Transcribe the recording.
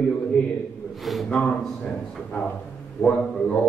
Your head with this nonsense about what the Lord.